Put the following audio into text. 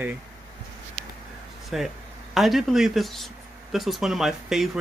Say, I do believe this was one of my favorite.